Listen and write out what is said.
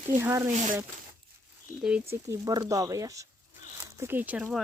Який гарний гриб. Дивіться, який бордовий аж. Такий червоний.